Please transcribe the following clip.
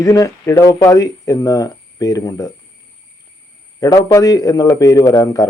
ഇതിന് ഇടവപ്പാതി എന്ന പേരുമുണ്ട്. എടവപ്പാതി എന്നുള്ള പേര് വരാൻ കാരണം.